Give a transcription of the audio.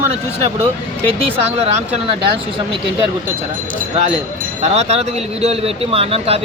మనం చూసినప్పుడు పెద్ద సాంగ్లో రామ్ చరణ్ అన్న డ్యాన్స్ చూసినప్పుడు మీకు ఎన్టీఆర్ గుర్తొచ్చారా? రాలేదు. తర్వాత తర్వాత వీళ్ళు వీడియోలు పెట్టి మా అన్నను కాపీ.